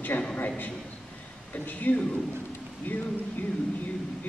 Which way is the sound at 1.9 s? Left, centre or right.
Left.